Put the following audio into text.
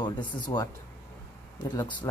This is what it looks like.